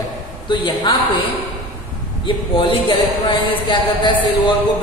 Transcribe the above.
तो यहाँ पे ये पॉलीगैलेक्टुरोनिडेज क्या करता है, सेल वॉल को।